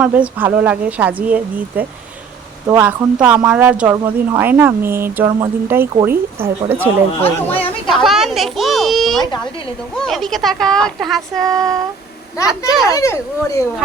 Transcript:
বেশ ভালো লাগে সাজিয়ে দিতে। তো এখন তো আমার আর জন্মদিন হয় না, মেয়ের জন্মদিনটাই করি, তারপরে ছেলের করবো। দেখি ডাল ঢেলে দেবো, এদিকে তাকাও, একটু হাসো। ওরে।